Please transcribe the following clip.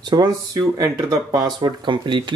So once you enter the password completely,